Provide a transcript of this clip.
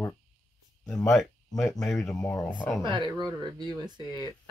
It might maybe tomorrow. Somebody wrote a review and said,